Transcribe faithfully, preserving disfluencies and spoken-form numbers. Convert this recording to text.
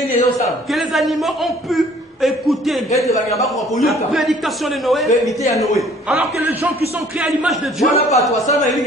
Nini ezosalama? Que les animaux ont pu écouter ete banyama bakoka la koyoka prédication de Noé, liteya ya Noé, alors que les gens qui sont créés à l'image de Dieu wana bato basalama.